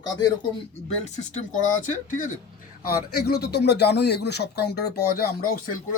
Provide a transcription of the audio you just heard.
কাঁধে এরকম belt system করা আছে, ঠিক আছে। আর এগুলো তো তোমরা জানোই, এগুলো সব কাউন্টারে পাওয়া যায়, আমরাও সেল করে।